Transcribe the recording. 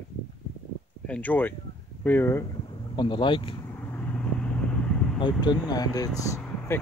Enjoy. We're on the lake, Hopetoun, and it's